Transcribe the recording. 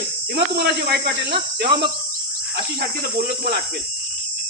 तेव्हा तुम्हाला जे वाईट वाटेल ना, तेव्हा मग आशिष हाडकेचं बोलणं तुम्हाला आठवेल.